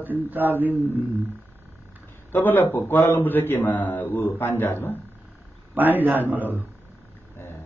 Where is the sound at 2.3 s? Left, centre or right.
Left.